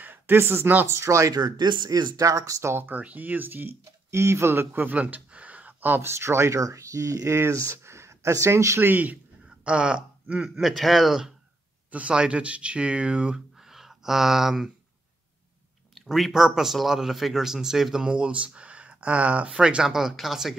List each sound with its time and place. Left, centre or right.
0.0 s a sound: right
0.4 s speech: right
0.8 s speech: right
2.9 s speech: right
4.1 s speech: right
4.8 s a sound: right
6.0 s speech: right
8.7 s speech: right
9.7 s a man's voice: centre
10.6 s speech: centre
11.9 s speech: right
13.6 s a sound: centre
15.9 s a man's voice: centre
18.0 s a man's voice: right; by 20.5 s centre